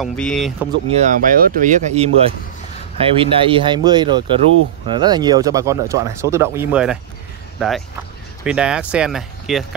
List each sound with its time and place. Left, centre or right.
0.0 s speech: centre
0.8 s speech: centre